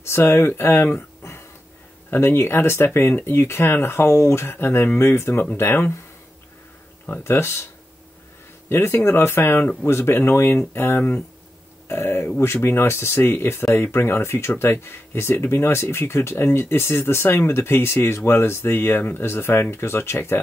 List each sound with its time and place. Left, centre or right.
0.0 s speech: left
7.2 s speech: left
8.6 s speech: left